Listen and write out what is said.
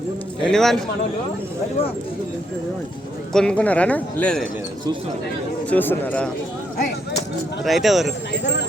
ఎన్ని వన్ కొనుక్కున్నారా? లేదు లేదు, చూస్తున్నా. చూస్తున్నారా? రైతు ఎవరు?